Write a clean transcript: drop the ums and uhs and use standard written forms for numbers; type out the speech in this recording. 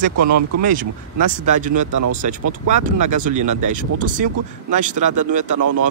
Econômico mesmo, na cidade no etanol 7.4, na gasolina 10.5, na estrada no etanol